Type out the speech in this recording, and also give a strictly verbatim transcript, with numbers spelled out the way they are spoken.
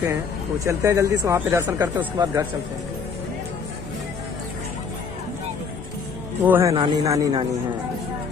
हैं तो चलते हैं जल्दी से वहाँ पे दर्शन करते हैं, उसके बाद घर चलते हैं। वो है नानी, नानी नानी है।